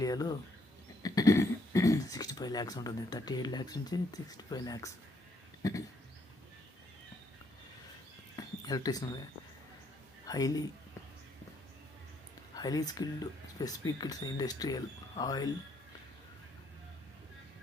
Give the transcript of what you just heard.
ఇండియాలో 65 ల్యాక్స్ ఉంటుంది. 38 ల్యాక్స్ నుంచి 65 lakhs. Electrician, highly skilled, specific industrial oil.